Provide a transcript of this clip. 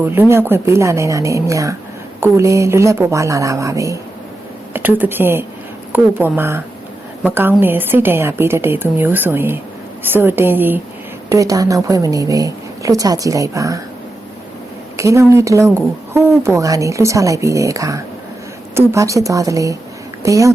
လွတ်မြောက်ခွင့်ပေးလာနိုင်တာနဲ့အမျှကိုယ်လည်းလွတ်လပ်ပေါ့ပါလာတာပါပဲ။အထူးသဖြင့်ကိုယ့်အပေါ်မှာမကောင်းတဲ့စိတ်ဒဏ်ရာပေးတတ်တဲ့သူမျိုးဆိုရင်ဇွတ်အတင်းကြီးတွေ့တာနှောင်ဖွဲ့မနေပဲလွှတ်ချကြည့်လိုက်ပါ။ခဲလုံးလေးတစ်လုံးကိုဟိုးပေါ်ကနေလွှတ်ချလိုက်ပြီးတဲ့အခါသူဘာဖြစ်သွားသလဲဘယ်ရောက်